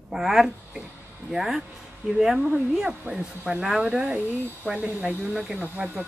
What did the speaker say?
Parte, ¿ya? Y veamos hoy día, pues, en su palabra y cuál es el ayuno que nos va a tocar.